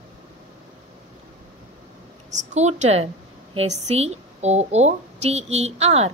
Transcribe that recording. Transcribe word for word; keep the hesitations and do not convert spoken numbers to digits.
Scooter. S C O O T E R.